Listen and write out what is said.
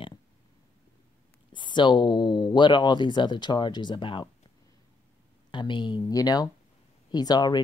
So what are all these other charges about? I mean, you know, he's already